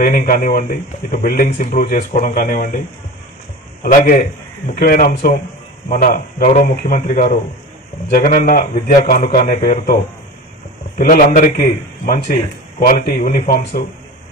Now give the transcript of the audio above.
Training కానివ్వండి, ఇటు buildings improve చేసుకోవడం కానివ్వండి. అలాగే ముఖ్యమైన అంశం మన గౌరవ ముఖ్యమంత్రి గారు జగనన్న విద్యా కానుక అనే పేరుతో పిల్లలందరికీ మంచి క్వాలిటీ యూనిఫామ్స్,